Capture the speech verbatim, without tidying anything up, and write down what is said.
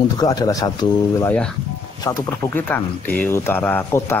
Tugak adalah satu wilayah, satu perbukitan di utara kota.